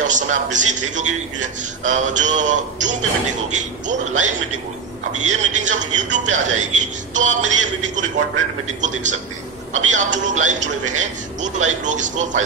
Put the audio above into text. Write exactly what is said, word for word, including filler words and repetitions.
उस समय आप बिजी थे, क्योंकि जो जूम पे मीटिंग होगी वो लाइव मीटिंग होगी। अब ये मीटिंग जब यूट्यूब पे आ जाएगी तो आप मेरी ये मीटिंग को, रिकॉर्डेड मीटिंग को देख सकते हैं। अभी आप जो लोग लाइव जुड़े हुए हैं वो लाइव लोग इसको फायदा।